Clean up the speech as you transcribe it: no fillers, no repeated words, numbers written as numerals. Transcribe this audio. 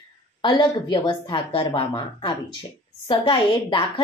અલગ વ્યવસ્થા કરવામાં આવી છે. સગાએ દાખલ.